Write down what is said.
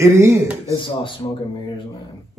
It is. It's all smoke and mirrors, man.